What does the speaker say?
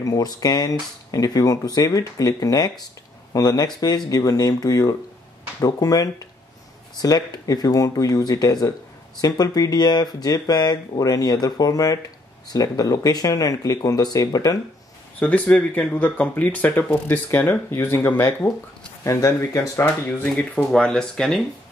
More scans, and if you want to save it, click next. On the next page, give a name to your document. Select if you want to use it as a simple PDF, JPEG or any other format. Select the location and click on the save button. So this way we can do the complete setup of this scanner using a MacBook, and then we can start using it for wireless scanning.